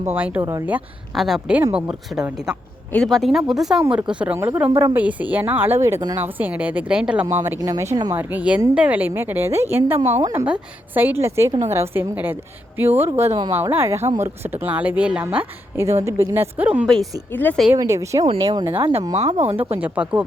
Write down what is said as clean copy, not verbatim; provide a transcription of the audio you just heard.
நம்ம வாங்கிட்டு வரோம் இல்லையா, அதை அப்படியே நம்ம முறுக்கு சுட வேண்டியதான். இது பார்த்திங்கன்னா புதுசாக முறுக்கு சுடுறவங்களுக்கு ரொம்ப ரொம்ப ஈஸி. ஏன்னா அளவு எடுக்கணும்னு அவசியம் கிடையாது. கிரைண்டரில் மாவு அரைக்கணும், மிஷினில் மாவு அரைக்கணும், எந்த வேலையுமே கிடையாது. எந்த மாவும் நம்ம சைடில் சேர்க்கணுங்கிற அவசியமும் கிடையாது. பியூர் கோதுமை மாவில் அழகாக முறுக்கு சுட்டுக்கலாம், அளவே இல்லாமல். இது வந்து பிகினர்ஸ்க்கு ரொம்ப ஈஸி. இதில் செய்ய வேண்டிய விஷயம் ஒன்றே ஒன்று தான். அந்த மாவை வந்து கொஞ்சம் பக்குவம்.